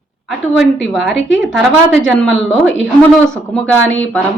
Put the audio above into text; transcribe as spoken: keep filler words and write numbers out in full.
అటువంటి వారికి తర్వాత జన్మల్లో ఇహములో సుఖము గాని పరము.